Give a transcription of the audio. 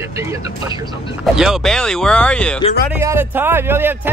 Thing you have to push or something. Yo, Bailey, where are you? You're running out of time. You only have 10